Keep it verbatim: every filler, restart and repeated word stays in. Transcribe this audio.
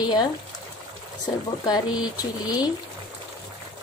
Ya, serbuk kari cili.